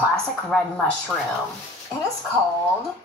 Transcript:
Classic red mushroom. It is called.